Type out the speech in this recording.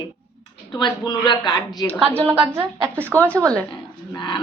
তোমার বুনুরা কাটছে। কার জন্য কাটছে? এক পিস কমেছে বলে? না।